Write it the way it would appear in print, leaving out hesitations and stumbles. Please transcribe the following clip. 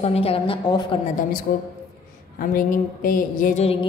हमें क्या करना है, ऑफ करना है। तो हम रिंगिंग पे, ये जो रिंगिंग।